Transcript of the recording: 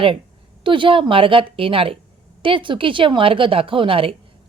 कारण तुझ्या मार्गात येणारे ते चुकीचे मार्ग दाखवणारे.